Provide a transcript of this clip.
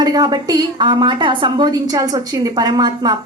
కాబట్టి ఆ మాట సంబోధించాల్సి వచ్చింది పరమాత్మ.